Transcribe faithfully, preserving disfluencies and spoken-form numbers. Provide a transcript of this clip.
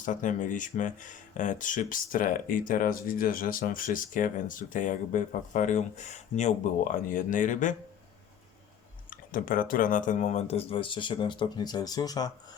Ostatnio mieliśmy e, trzy pstre i teraz widzę, że są wszystkie, więc tutaj jakby w akwarium nie ubyło ani jednej ryby. Temperatura na ten moment to jest dwadzieścia siedem stopni Celsjusza.